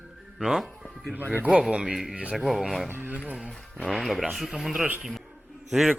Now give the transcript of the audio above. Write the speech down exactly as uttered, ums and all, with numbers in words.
No? Głową mi idzie za głową moją. Za głową. No, dobra. Szukam mądrości. Ile.